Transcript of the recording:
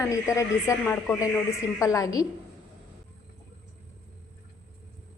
ನಾನು ಈ ಥರ ಡಿಸೈನ್ ಮಾಡಿಕೊಂಡೆ ನೋಡಿ ಸಿಂಪಲ್ಲಾಗಿ.